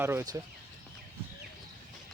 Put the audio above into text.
রয়েছে।